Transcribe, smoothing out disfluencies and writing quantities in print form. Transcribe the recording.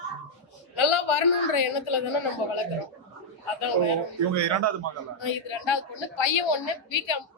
நல்லா வரணுன்ற எண்ணத்துல தானே நம்ம வளர்க்குறோம். அதான் வேற. இவங்க இரண்டாவது மகளா? இது ரெண்டாவது பொண்ணு. பையன் ஒண்ணு பிகாம்.